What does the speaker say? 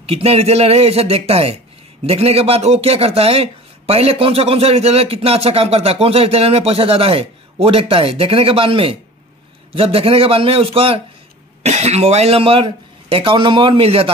कितना रिटेलर है ऐसे देखता है। देखने के बाद वो क्या करता है, पहले कौन सा कौन सा रिटेलर कितना अच्छा काम करता है, कौन सा रिटेलर में पैसा ज़्यादा है वो देखता है। देखने के बाद में उसका mobile number, account number मिल जाता।